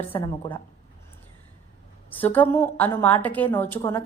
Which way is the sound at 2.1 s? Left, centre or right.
Centre.